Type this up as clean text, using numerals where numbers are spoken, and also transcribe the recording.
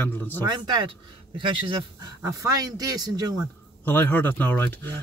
And stuff. Well, I'm glad, because she's a fine, decent young one. Well, I heard that now, right? Yeah.